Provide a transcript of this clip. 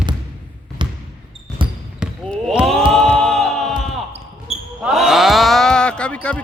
아, 까비 까비.